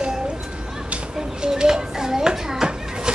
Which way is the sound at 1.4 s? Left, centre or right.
Centre.